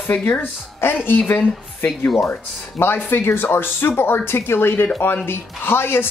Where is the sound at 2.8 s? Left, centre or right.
Left.